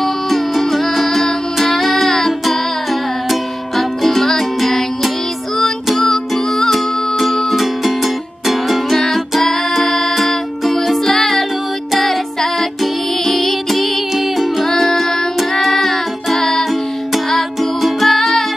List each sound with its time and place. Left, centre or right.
0.0 s music: centre
6.7 s music: centre
8.9 s music: centre
14.6 s music: centre
17.6 s music: centre